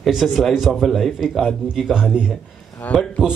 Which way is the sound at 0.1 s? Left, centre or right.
Centre.